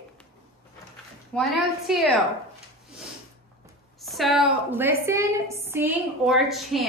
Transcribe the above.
102. So listen, sing, or chant.